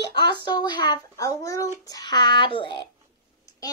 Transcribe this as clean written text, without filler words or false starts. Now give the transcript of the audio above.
We also have a little tablet.